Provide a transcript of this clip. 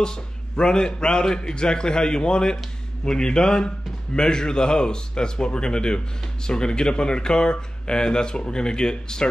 Run it, route it exactly how you want it. When you're done, measure the hose. That's what we're gonna do. So we're gonna get up under the car, and that's what we're gonna start.